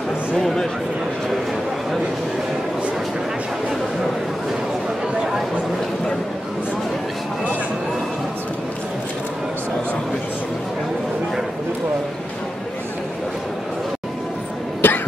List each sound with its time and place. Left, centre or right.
0.4 s speech: centre
14.8 s cough: left